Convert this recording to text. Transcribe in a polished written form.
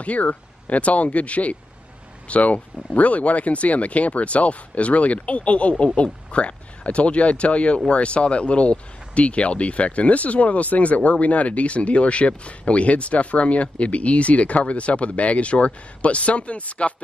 Here, and it's all in good shape. So really what I can see on the camper itself is really good. Oh, crap. I told you I'd tell you where I saw that little decal defect. And this is one of those things that were we not a decent dealership and we hid stuff from you, it'd be easy to cover this up with a baggage door, but something scuffed.